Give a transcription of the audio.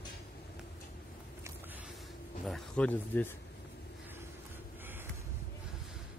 Да, ходит здесь.